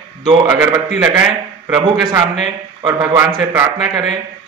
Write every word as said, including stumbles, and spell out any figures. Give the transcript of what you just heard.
दो अगरबत्ती लगाएं प्रभु के सामने और भगवान से प्रार्थना करें।